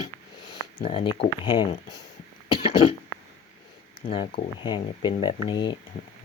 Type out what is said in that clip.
นะอันนี้กุแห้ง นะกุแห้งจะเป็นแบบนี้